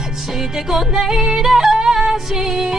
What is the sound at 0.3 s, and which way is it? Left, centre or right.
Music, centre.